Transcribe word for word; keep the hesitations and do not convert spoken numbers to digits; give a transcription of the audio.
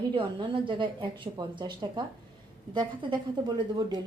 অন্যান্য জায়গায় একশো পঞ্চাশ টাকা। দেখাতে দেখাতে বলে দেবো। ডেলি।